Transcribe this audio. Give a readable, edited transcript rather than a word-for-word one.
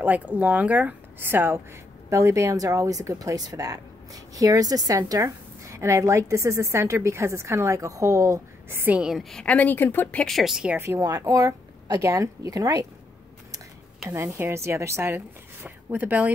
Like longer, so belly bands are always a good place for that. Here's the center, and I like this as a center because it's kind of like a whole scene. And then you can put pictures here if you want, or again, you can write. And then here's the other side with a belly.